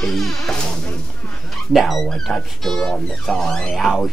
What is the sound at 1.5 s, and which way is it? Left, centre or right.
Speech, centre.